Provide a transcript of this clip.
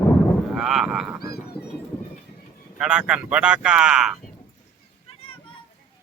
હા હા હા, કડાકા ને ભડાકા.